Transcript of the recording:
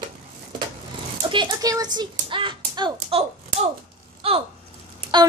Okay, let's see. Ah, oh, oh, oh, oh. Oh.